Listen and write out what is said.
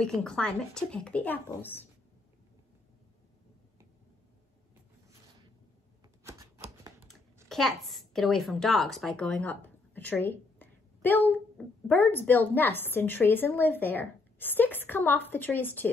We can climb it to pick the apples. Cats get away from dogs by going up a tree. Birds build nests in trees and live there. Sticks come off the trees too.